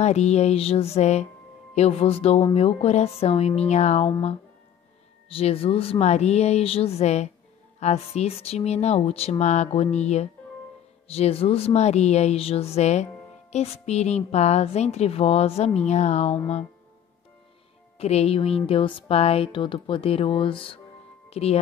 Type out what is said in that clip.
Maria e José, eu vos dou o meu coração e minha alma. Jesus, Maria e José, assiste-me na última agonia. Jesus, Maria e José, expire em paz entre vós a minha alma. Creio em Deus Pai Todo-Poderoso, Criador.